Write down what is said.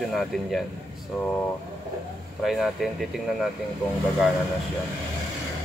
Natin dyan. So, try natin, titingnan natin kung gagana na siya.